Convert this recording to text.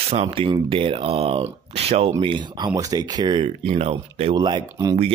Something that showed me how much they cared. You know, they were like, when we